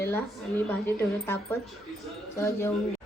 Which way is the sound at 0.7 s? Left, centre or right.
Centre.